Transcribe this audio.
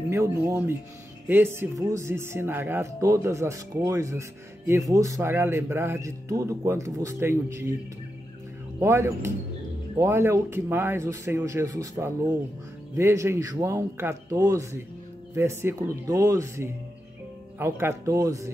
Meu nome, esse vos ensinará todas as coisas e vos fará lembrar de tudo quanto vos tenho dito. Olha o que mais o Senhor Jesus falou. Veja em João 14, versículo 12 ao 14.